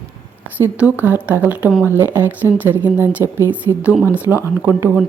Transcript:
Siddhu car తగలటం వల్లే accident జరిగిందని చెప్పి సిద్ధు మనసులో అనుకుంటూ ఉంటాడు.